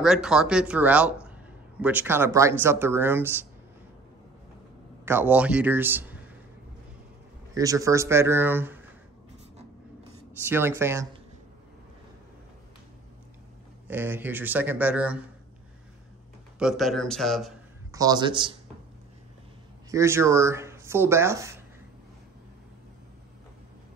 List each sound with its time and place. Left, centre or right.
0.0 s speech: centre
5.0 s speech: centre
7.5 s speech: centre
10.5 s speech: centre
13.8 s speech: centre
16.5 s speech: centre
17.9 s speech: centre
19.9 s speech: centre